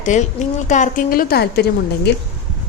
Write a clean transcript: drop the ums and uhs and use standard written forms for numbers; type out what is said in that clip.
നിങ്ങൾക്ക് ആർക്കെങ്കിലും താല്പര്യമുണ്ടെങ്കിൽ.